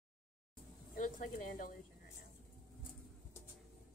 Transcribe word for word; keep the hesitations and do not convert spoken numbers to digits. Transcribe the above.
It looks like an Andalusian right now.